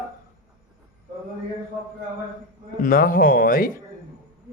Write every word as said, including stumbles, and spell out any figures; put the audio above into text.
না হয়।